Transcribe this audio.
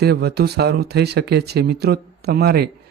તે વધુ સારું થઈ શકે છે. મિત્રો, તમારે.